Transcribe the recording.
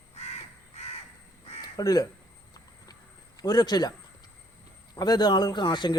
കണ്ടില്ലേ, ഒരു രക്ഷയില്ല. അതായത് ആളുകൾക്ക് ആശങ്ക.